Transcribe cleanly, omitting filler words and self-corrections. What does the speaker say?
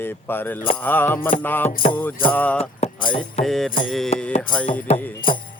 পারলাম না বোঝা আইতে রে হাই রে।